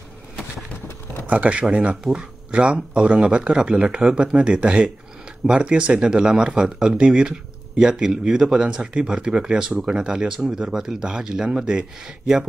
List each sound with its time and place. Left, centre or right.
1.2 s speech: right